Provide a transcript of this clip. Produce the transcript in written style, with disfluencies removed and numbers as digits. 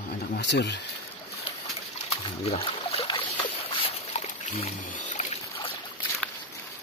Anak masur. Alhamdulillah.